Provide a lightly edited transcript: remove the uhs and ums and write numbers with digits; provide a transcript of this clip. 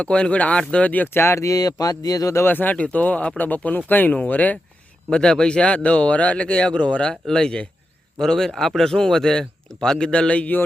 કોઈને કોઈ 8-10 દિવસ, 4 દિવસ, 5 દિવસ જો દવા છાંટી તો આપણા બાપાનું કંઈ ન વરે, બધા પૈસા દવાવાળા એટલે કે એગ્રોવાળા લઈ જાય, બરોબર. આપણે શું વધે? ભાગીદાર લઈ ગયો.